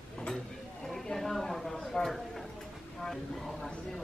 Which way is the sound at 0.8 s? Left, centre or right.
Centre.